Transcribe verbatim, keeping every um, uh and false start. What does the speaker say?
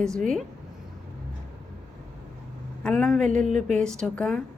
అల్లం వెల్లుల్లి పేస్ట్ ఒక.